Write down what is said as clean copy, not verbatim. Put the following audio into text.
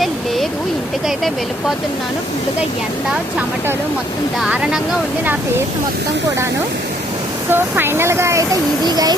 లేదు, ఇంటికైతే వెళ్ళిపోతున్నాను. ఫుల్గా ఎండ, చెమటలు, మొత్తం దారుణంగా ఉంది నా ఫేస్ మొత్తం కూడాను. సో ఫైనల్గా అయితే ఇది గైస్.